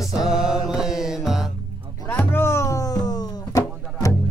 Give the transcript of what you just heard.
समयमा। राम्रो।